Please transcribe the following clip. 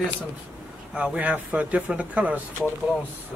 We have different colors for the balloons.